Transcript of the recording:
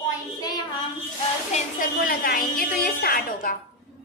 Point है, यहाँ हम सेंसर को लगाएंगे तो ये स्टार्ट होगा।